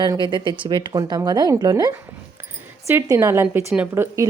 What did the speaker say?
అయితే తెచ్చి పెట్టుకుంటాం కదా ఇంట్లోనే. స్వీట్ తినాలనిపించినప్పుడు.